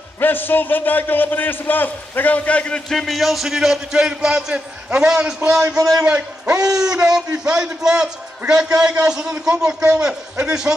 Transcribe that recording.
Wessel van Dijk nog op de eerste plaats. Dan gaan we kijken naar Jimmy Jansen die daar op die tweede plaats zit. En waar is Brian van Ewijk? Oeh, daar op die vijfde plaats. We gaan kijken als we naar de kopbocht komen. Het is van